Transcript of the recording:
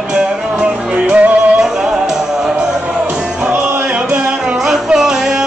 Better run for your life. Oh, you better run for your